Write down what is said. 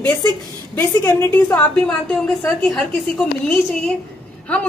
Basic amenities तो आप भी मानते होंगे सर कि हर किसी को मिलनी चाहिए। हम।